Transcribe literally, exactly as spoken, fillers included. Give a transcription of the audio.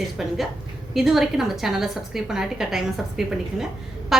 பண்ணுங்கள். இது வரைக்கும் நம்ம சேனலை சப்ஸ்கிரைப் பண்ணாட்டி கட்டாயமாக சப்ஸ்கிரைப் பண்ணிக்கோங்க.